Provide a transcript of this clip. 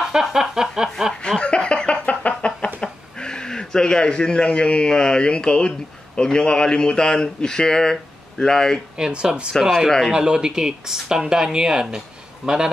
So guys, yun lang yung code. Huwag niyo kakalimutan i-share, like, and subscribe, mga Lodi Cakes. Tandaan niyo yan.